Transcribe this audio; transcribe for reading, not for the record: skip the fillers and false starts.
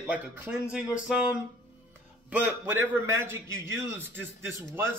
Like a cleansing or something. But whatever magic you used, this was.